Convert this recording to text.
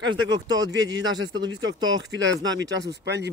Każdego, kto odwiedzi nasze stanowisko, kto chwilę z nami czasu spędzi,